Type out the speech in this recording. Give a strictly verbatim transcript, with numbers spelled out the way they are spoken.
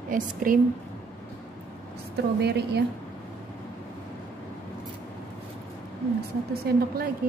Es krim stroberi ya. Nah, satu sendok lagi.